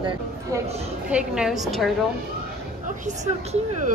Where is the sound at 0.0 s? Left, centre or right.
Centre.